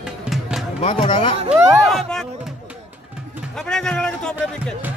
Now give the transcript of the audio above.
बात हो रहा।